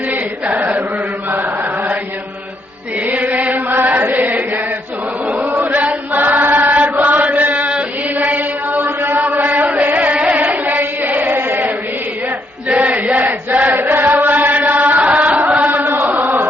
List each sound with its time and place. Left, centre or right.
0.1 s chant: right
3.1 s chant: right
12.6 s chant: right